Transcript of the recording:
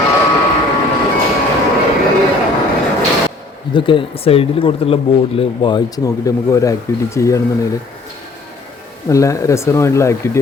ഇതൊക്കെ സൈഡിൽ കൊടുത്തിട്ടുള്ള ബോർഡിൽ വായിച്ച് നോക്കിയിട്ട് നമുക്ക് ഒരു ആക്ടിവിറ്റി ചെയ്യുകയാണെന്നുണ്ടെങ്കിൽ നല്ല രസകരമായിട്ടുള്ള ആക്ടിവിറ്റി.